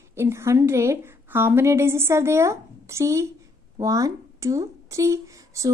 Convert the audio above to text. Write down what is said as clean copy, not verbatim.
In 100, how many digits are there? 3. 1, 2, 3. So